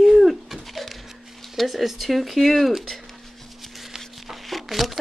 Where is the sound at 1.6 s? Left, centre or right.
Centre.